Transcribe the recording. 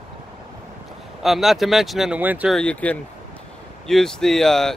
Not to mention in the winter you can use the